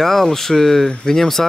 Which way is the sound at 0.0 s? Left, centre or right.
Centre.